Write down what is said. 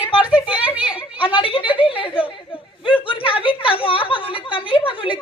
పరిస్థితి ఏమి అని అడిగినది లేదు. ఊరికే అవి ఇస్తాము, ఆ పదవులు ఇస్తాము, ఈ పదవులు.